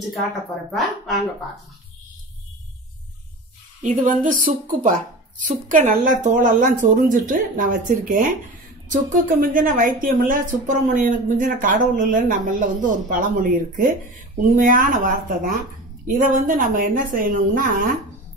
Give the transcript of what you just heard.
காட்ட போறப்ப வாங்க பார்க்கலாம். இது வந்து சுக்குப்பா. சுக்கை நல்லா தோலெல்லாம் சொரிஞ்சிட்டு நான் வச்சிருக்கேன். சுக்குக்கு மிஞ்சின வைத்தியம் இல்லை, சுப்பிரமணியனுக்கு மிஞ்சின கடவுள் இல்லைன்னு நம்மள வந்து ஒரு பழமொழி இருக்கு. உண்மையான வார்த்தை தான். இதை வந்து நம்ம என்ன செய்யணும்னா,